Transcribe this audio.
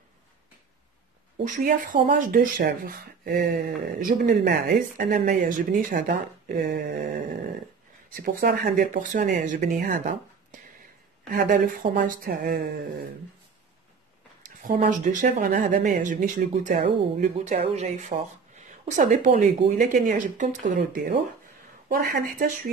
وشوية fromage de chèvre، جبن الماعز. أنا ما يعجبنيش هذا، c'est pour ça راح ندير portion. يعجبني هذا le fromage تاع fromage de chèvre. أنا هذا ما يعجبنيش le goût تاعو، le goût تاعو جاي fort، و ça dépend les goûts، الا كان يعجبكم تقدروا ديروه. وراح نحتاج شوية.